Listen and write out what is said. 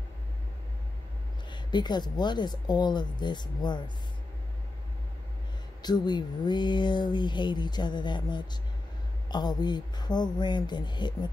Because what is all of this worth? Do we really hate each other that much? Are we programmed and hypnotized?